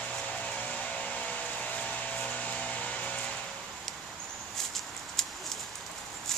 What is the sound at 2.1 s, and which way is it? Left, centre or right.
Hair dryer, left.